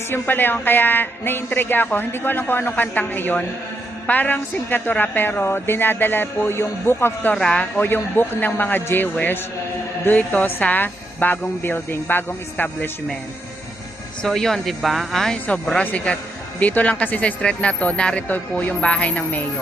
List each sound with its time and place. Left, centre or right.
0.1 s a man's voice: left
7.3 s speech: centre
7.8 s a man's voice: left
10.1 s a man's voice: left
14.2 s speech: centre
15.4 s a man's voice: centre